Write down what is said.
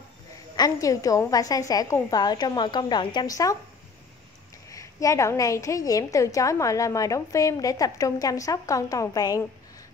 Anh chiều chuộng và san sẻ cùng vợ trong mọi công đoạn chăm sóc. Giai đoạn này, Thúy Diễm từ chối mọi lời mời đóng phim để tập trung chăm sóc con toàn vẹn.